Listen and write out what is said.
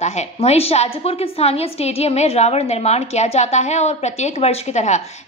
है। वहीं शाजापुर के स्थानीय स्टेडियम में रावण निर्माण किया जाता है और प्रत्येक वर्ष की तरह।